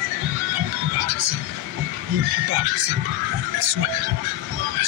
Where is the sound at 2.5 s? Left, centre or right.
Right.